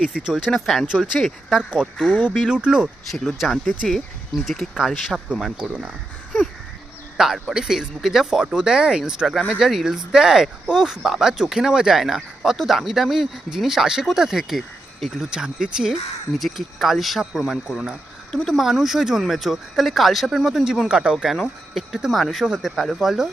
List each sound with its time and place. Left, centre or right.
0.3 s speech: centre
0.5 s speech: centre
0.9 s speech: centre
3.1 s speech: centre
7.2 s speech: centre
16.8 s speech: centre
18.3 s speech: centre
18.5 s speech: centre